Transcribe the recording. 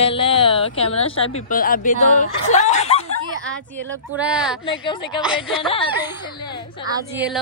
Hello, camera shy people. अभी तो क्योंकि आज ये लोग पूरा मेकअप सेकअप रेडी है ना, तो इसलिए। आज ये लोग।